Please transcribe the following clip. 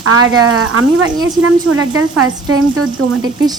আর আমি বানিয়েছিলাম ছোলার ডাল ফার্স্ট টাইম, তো তোমাদেরকে।